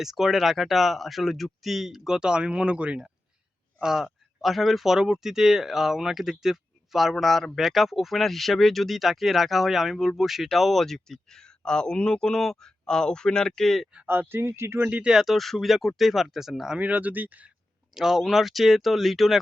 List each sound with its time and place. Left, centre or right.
0.0 s speech: centre; by 3.1 s right
3.8 s speech: centre
4.4 s speech: centre
14.1 s speech: right
14.3 s speech: right
15.0 s speech: centre
16.7 s speech: right
17.9 s speech: centre